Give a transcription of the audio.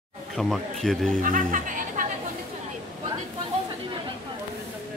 Kamakhya Devi.